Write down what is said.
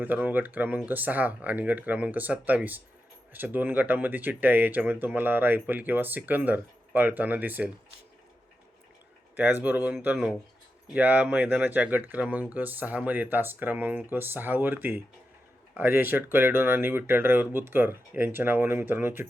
मित्रांनो, गट क्रमांक 6 आणि गट क्रमांक 27 अशा दोन गटामध्ये चिठ्ठ्या आहे. याच्यामध्ये तुम्हाला रायफल किंवा सिकंदर पाळताना दिसेल. त्याचबरोबर मित्रांनो, या मैदानाच्या गट क्रमांक 6मध्ये तास क्रमांक 6वरती अजय शेठ कलेढोण आणि विठ्ठल ड्रायव्हर बुतकर यांच्या नावानं मित्रांनो चिठ्ठी.